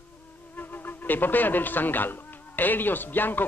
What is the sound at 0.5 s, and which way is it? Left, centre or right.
Speech, left.